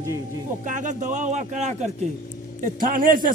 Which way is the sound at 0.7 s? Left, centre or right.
Right.